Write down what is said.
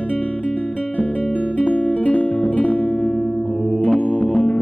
(no speech)